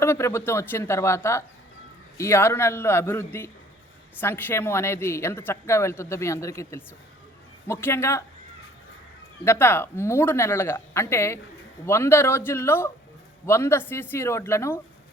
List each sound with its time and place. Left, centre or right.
0.0 s speech: centre
9.4 s speech: centre